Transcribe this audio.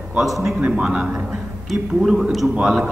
कोलस्निक ने माना है कि पूर्व जो बाल।